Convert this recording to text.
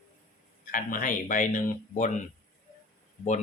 คัดมาให้อีกใบหนึ่งบน